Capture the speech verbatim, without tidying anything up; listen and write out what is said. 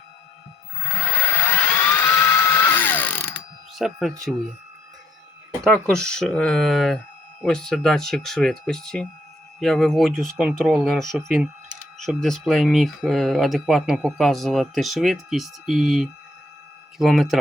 Все працює. Також е, ось це датчик швидкості. Я виводю з контролера, щоб він, щоб дисплей міг е, адекватно показувати швидкість і кілометраж.